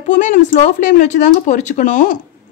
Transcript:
எப்போவுமே நம்ம ஸ்லோ ஃப்ளேமில் வச்சு தாங்க பொரிச்சுக்கணும்.